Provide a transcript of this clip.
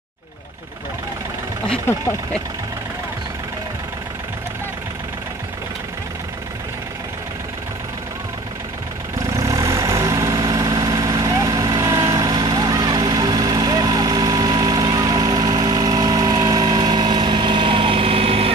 Okay.